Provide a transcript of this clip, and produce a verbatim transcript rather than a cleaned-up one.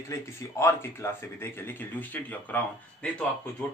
ले, किसी और की क्लास से भी देखें, लेकिन ल्यूसेंट या क्राउन, नहीं तो आपको जो।